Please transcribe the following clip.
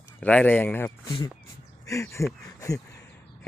ร้ายแรงนะครับ